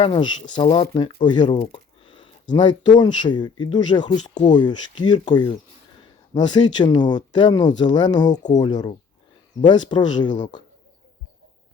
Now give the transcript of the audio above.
Ж, салатний огірок з найтоншою і дуже хрусткою шкіркою насиченого темно-зеленого кольору, без прожилок.